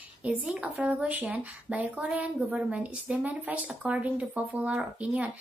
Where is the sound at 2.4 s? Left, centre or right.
Centre.